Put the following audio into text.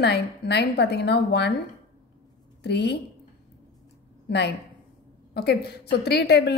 9 9 பார்த்தீங்கன்னா 1 3 9. Okay, so 3 table.